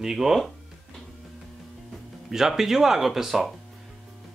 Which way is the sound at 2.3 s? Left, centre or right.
Centre.